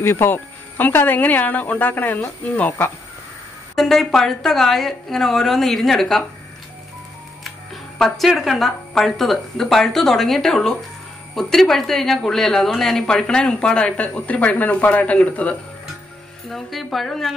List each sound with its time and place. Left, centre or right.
0.0 s speech: left
3.7 s a woman's voice: centre
7.4 s speech: centre
16.4 s a woman's voice: centre